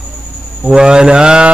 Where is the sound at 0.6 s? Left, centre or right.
Centre.